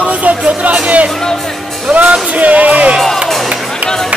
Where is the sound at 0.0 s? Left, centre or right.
Right.